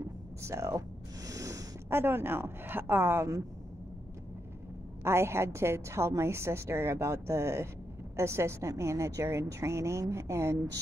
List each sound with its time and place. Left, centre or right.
0.0 s a sound: right
1.9 s a woman's voice: right
5.0 s a woman's voice: right